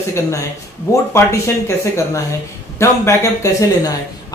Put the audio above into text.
करना है, boot partition कैसे करना है, डंप बैकअप कैसे लेना है।